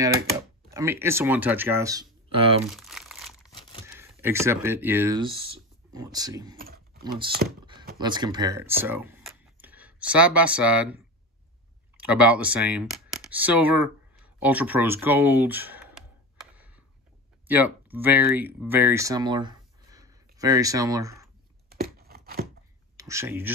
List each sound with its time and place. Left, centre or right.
0.7 s speech: centre
2.7 s crumpling: centre
3.4 s a sound: centre
3.8 s speech: centre
6.6 s typing: right
7.4 s speech: right
8.0 s speech: centre
12.0 s speech: centre
16.5 s a sound: centre
17.5 s speech: centre
21.6 s a sound: right
22.9 s speech: centre